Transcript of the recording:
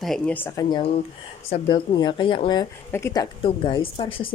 Tahi niya sa kanyang sa belt niya. Kaya nga nakita ko to, guys, para sa.